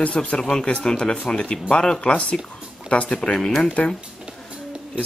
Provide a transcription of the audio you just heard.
Să observăm că este un telefon de tip bară, clasic, cu taste proeminente.